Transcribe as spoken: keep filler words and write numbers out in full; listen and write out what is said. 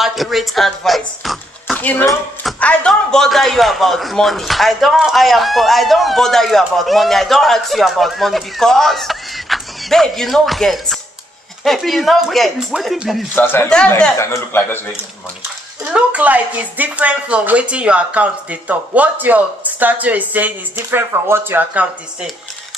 Accurate advice. You know, I don't bother you about money. I don't I am I don't bother you about money. I don't ask you about money because, babe, you no get. You no get. Wetin be this? So as I look like Tell them. this, I no look like person wey get money. Look like is different from wetin your account dey talk. What your stature is saying is different from what your account is saying.